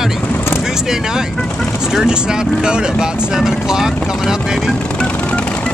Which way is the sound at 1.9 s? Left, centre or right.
Centre.